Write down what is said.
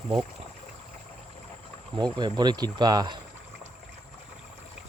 บก บกแบบบ่ได้กินปลา